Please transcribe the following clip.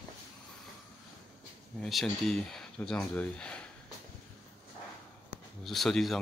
因为现地就这样子而已，我是设计上。